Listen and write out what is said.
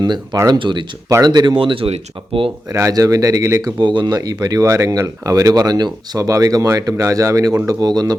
പഴം ചോദിച്ചു. പഴം തരുമോ എന്ന് ചോദിച്ചു. അപ്പോൾ രാജാവിന്റെ അരികിലേക്ക് പോകുന്ന ഈ പരിവാരങ്ങൾ അവർ പറഞ്ഞു, സ്വാഭാവികമായിട്ടും രാജാവിന് കൊണ്ടുപോകുന്ന